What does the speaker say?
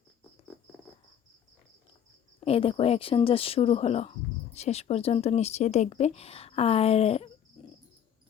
এই দেখো, action just শুরু হলো, শেষ পর্যন্ত নিশ্চয়ই দেখবে। আর।